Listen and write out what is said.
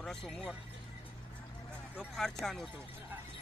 रसो मोर तो फार छान होतो.